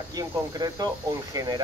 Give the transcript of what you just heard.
Aquí en concreto o en general.